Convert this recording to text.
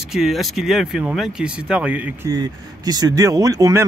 Est-ce qu'il y a un phénomène qui se déroule au même